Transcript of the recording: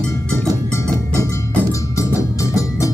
(no speech)